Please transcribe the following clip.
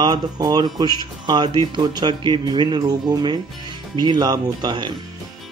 और कुष्ठ आदि त्वचा के विभिन्न रोगों में भी लाभ होता है।